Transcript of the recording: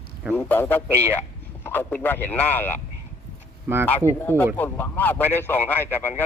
ครับ 2 กับ 4อ่ะก็คิดว่าเห็นหน้าล่ะ มาคู่คู่ ปวดหัวมากไม่ได้ส่งให้แต่มันก็